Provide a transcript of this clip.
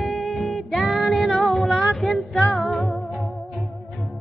Down in old Arkansas.